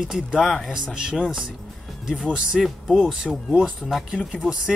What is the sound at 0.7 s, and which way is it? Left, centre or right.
Speech, centre.